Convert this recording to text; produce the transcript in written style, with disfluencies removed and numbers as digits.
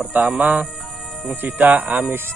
Pertama, fungisida